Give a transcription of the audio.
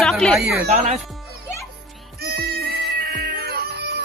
Chocolate.